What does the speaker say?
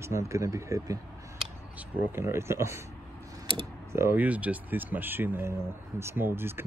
It's not gonna be happy. It's broken right now. So I'll use just this machine and a small disc.